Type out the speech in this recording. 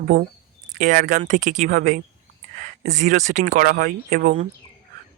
Air গান থেকে কিভাবে জিরো সেটিং করা হয় এবং।